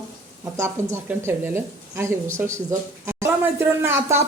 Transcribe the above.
आता आपण झाकण ठेवलेलं आहे, उसळ शिजत. आता मैत्रिणींना आता.